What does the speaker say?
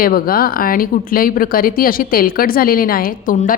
बघा, आणि कुठल्याही प्रकारे ती अशी तेलकट झालेली नाही, तोंडात.